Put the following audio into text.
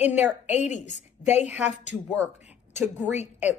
In their 80s, they have to work to greet at